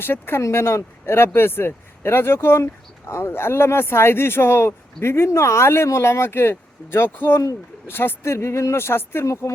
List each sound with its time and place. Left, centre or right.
0.0 s speech: left
9.2 s a woman's voice: left